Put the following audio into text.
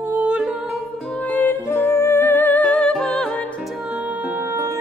Love, I live and die.